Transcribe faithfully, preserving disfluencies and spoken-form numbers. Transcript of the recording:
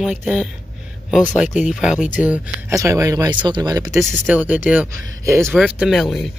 Like that? Most likely you probably do. That's probably why nobody's talking about it, but this is still a good deal. It is worth the melon.